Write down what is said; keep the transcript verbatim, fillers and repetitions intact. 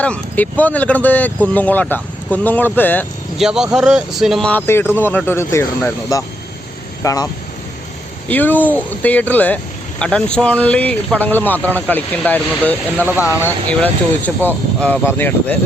ഇപ്പോൾ നിൽക്കുന്നത് കുന്നംകുളട്ടാ. കുന്നംകുളത്ത് ജവഹർ സിനിമാ തിയേറ്റർ എന്ന് പറഞ്ഞിട്ടൊരു തിയേറ്റർ ഉണ്ടായിരുന്നു. ഇതാ കാണാം. ഈ ഒരു തിയേറ്ററിൽ അഡൾട്ട്സ് ഓൺലി പടങ്ങൾ മാത്രമാണ് കളിക്കണ്ടായിരുന്നത് എന്നുള്ളതാണ് ഇവിടെ ചോദിച്ചപ്പോൾ പറഞ്ഞു കേട്ടത്.